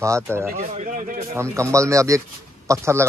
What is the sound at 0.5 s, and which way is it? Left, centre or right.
Speech, right.